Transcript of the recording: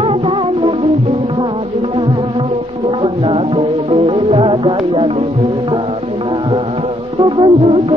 লাগাইয়া দিলি ভাবনা, কন্যা বেলে লাগাইয়া দিলি ভাবনা। ও বন্ধু।